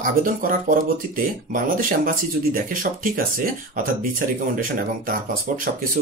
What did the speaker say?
আবেদন করার পরবর্তীতে বাংলাদেশ এম্বাসি যদি দেখে সব ঠিক আছে, অর্থাৎ ভিসা রিকমেন্ডেশন এবং তার পাসপোর্ট সবকিছু।